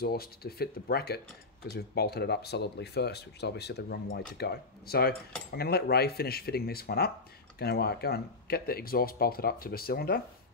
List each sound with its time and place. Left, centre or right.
0.0 s speech: left